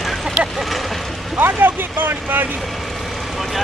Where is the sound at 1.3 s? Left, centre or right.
Right.